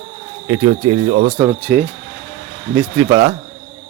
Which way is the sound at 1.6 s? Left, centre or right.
Centre.